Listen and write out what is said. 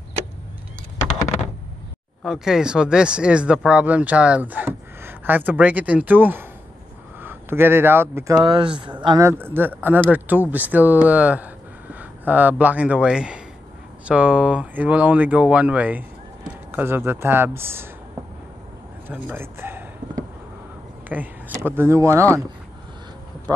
Okay, so this is the problem child. I have to break it in two to get it out because another tube is still blocking the way. So it will only go one way because of the tabs. Turn right. Okay, let's put the new one on.